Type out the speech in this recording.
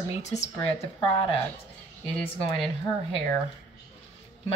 Me to spread the product. It is going in her hair.